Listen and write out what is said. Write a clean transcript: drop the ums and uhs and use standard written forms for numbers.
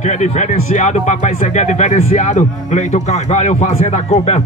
Que é diferenciado, papai, isso aqui é diferenciado. Cleito Carvalho fazendo a cobertura.